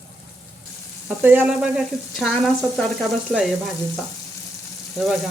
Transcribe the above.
आता याला बघा किती छान असा तडका बसला आहे भाजीचा. हे बघा.